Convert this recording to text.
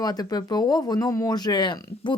ППО, воно може бути.